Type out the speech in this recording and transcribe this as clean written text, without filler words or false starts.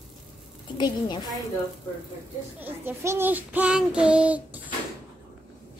It's good enough. Kind of perfect. Just It's the finished pancakes.